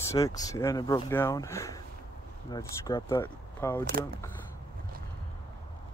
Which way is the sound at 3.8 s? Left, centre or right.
Right.